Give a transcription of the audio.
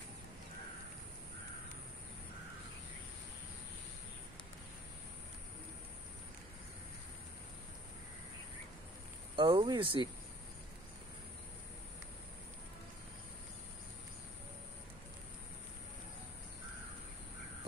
How is it?